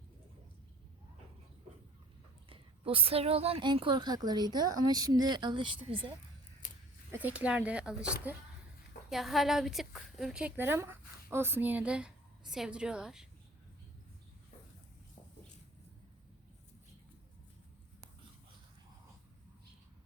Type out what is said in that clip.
Bu sarı olan en korkaklarıydı ama şimdi alıştı bize. Ötekiler de alıştı. Ya hala bir tık ürkekler ama olsun, yine de sevdiriyorlar.